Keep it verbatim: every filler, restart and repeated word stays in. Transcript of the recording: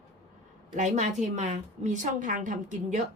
ไหลมาเทมา มีช่องทางทำกินเยอะ